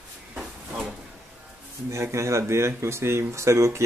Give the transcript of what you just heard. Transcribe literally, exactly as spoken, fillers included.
Calma. Vou deixar aqui na geladeira que você sabe o que.